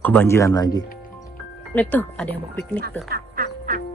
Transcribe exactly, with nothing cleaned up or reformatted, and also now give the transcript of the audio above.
Kebanjiran lagi. Nih tuh, ada yang mau piknik tuh.